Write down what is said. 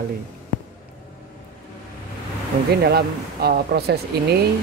Mungkin dalam proses ini.